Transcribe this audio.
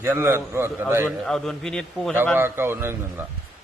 ขียนเลิศรถก็ได้ เอาดุลพินิจปู่ แต่ว่า 91 นั่นล่ะ